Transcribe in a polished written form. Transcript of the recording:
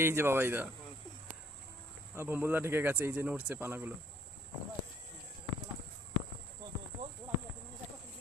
এই যে বাবাইদা, ভম্বলদা ঢেকে গেছে, এই যে নড়ছে পানাগুলো।